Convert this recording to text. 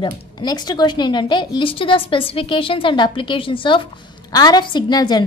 Next question ఏంటంటే list the specifications and applications of RF signal generator.